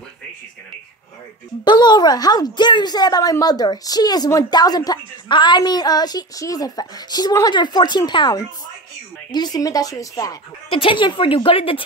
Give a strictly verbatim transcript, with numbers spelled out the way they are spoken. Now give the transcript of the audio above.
Ballora, how dare you say that about my mother? She is one thousand pounds. I mean, uh, she she's a fat. She's one hundred fourteen pounds. You just admit that she was fat. Detention for you. Go to detention.